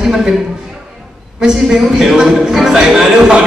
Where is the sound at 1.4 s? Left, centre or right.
Centre.